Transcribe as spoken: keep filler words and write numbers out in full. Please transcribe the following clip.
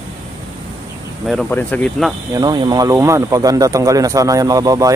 Mayroon pa rin sa gitna, you know, yung mga luma, napaganda tanggalin na sana yan mga kababayan.